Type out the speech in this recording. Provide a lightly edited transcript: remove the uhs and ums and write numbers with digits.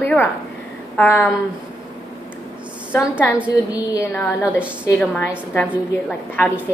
Biron. Sometimes he would be in another state of mind. Sometimes he would get like pouty face.